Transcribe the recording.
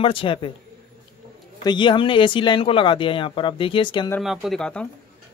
Number 6 पे। तो ये हमने एसी लाइन को लगा दिया यहाँ पर। अब देखिए इसके अंदर मैं आपको दिखाता हूँ।